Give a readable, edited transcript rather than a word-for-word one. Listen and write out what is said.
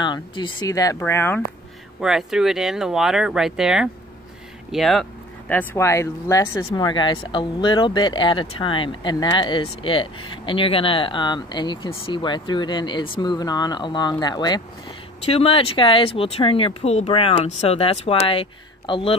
Do you see that brown where I threw it in the water right there? Yep. That's why less is more, guys. A little bit at a time, and that is it. And you're gonna, and you can see where I threw it in, it's moving on along that way. Too much, guys, will turn your pool brown. So that's why a little.